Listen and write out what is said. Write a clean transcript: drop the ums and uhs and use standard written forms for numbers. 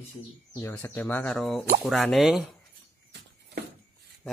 Ya skema karo ukurane.